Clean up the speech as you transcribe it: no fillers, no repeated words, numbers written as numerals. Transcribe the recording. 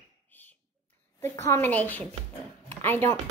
The combination pizza. I don't.